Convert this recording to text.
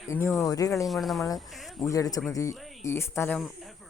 ഇനി ഒരു കളിയും കൂടെ നമ്മൾ ബൂയ അടിച്ചാൽ മതി. ഈ സ്ഥലം.